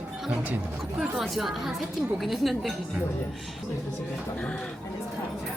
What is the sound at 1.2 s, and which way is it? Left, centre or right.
Speech, centre.